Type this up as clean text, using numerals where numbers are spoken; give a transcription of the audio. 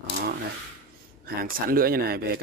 Đó, này. Hàng sẵn lưỡi như này về.